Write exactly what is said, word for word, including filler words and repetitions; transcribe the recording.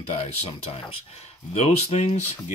Thighs sometimes. Those things get